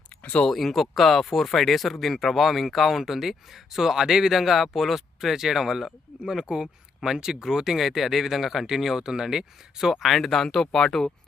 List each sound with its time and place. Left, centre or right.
0.2 s a sound: left
0.5 s speech: centre
6.4 s speech: right; by 8.6 s centre
9.0 s speech: right
9.9 s speech: centre